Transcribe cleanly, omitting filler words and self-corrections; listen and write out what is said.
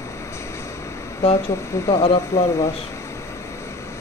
Daha çok burada Araplar var.